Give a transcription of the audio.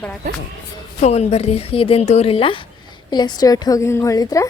ಬರಾಕ ಹೋಗೋಣ ಬರ್ರಿ, ಇದೇನು ದೂರಿಲ್ಲ, ಇಲ್ಲ ಸ್ಟ್ರೇಟ್ ಹೋಗಿ ಹಿಂಗೆ ಹೊಳಿದ್ರೆ.